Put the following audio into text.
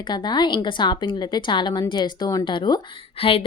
కదా, ఇంకా షాపింగ్లు అయితే చాలామంది చేస్తూ ఉంటారు.